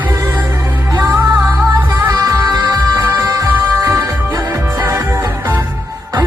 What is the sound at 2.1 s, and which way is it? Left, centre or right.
Music, right.